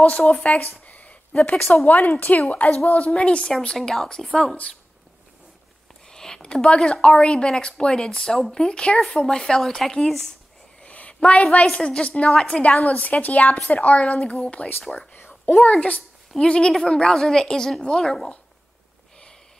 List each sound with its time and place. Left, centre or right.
0.3 s a woman's voice: left
0.6 s a sound: left
1.9 s a woman's voice: left; by 3.5 s centre
3.7 s a woman's voice: centre
6.0 s a woman's voice: centre
10.8 s a sound: left
11.6 s a woman's voice: centre
12.8 s a woman's voice: left
15.5 s a woman's voice: centre